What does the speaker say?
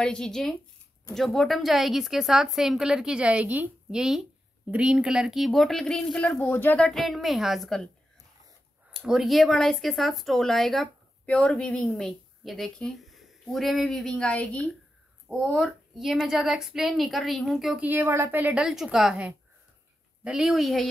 वाली चीजें। जो बॉटम जाएगी इसके साथ सेम कलर की जाएगी, यही ग्रीन कलर की। Bottle green colour बहुत ज्यादा ट्रेंड में है आजकल। और ये वाला इसके साथ स्टोल आएगा प्योर वीविंग में, ये देखें पूरे में वीविंग आएगी। और ये मैं ज्यादा एक्सप्लेन नहीं कर रही हूँ क्योंकि ये वाला पहले डल चुका है, डली हुई है।